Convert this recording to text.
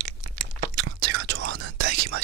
제가 좋아하는 딸기 맛.